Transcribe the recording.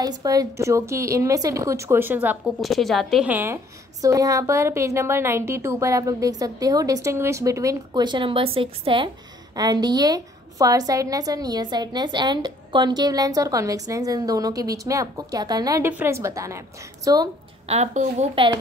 पर, जो कि इनमें से भी कुछ क्वेश्चंस आपको पूछे जाते हैं। सो यहाँ पर पेज नंबर 92 पर आप लोग देख सकते हो, distinguish between question number 6 है एंड ये far sightedness और near sightedness and concave lens और कॉन्वेक्स लेंस, इन दोनों के बीच में आपको क्या करना है, डिफरेंस बताना है। सो आप वो पैराग्राफ।